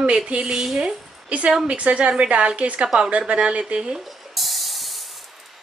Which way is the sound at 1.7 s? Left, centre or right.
Right.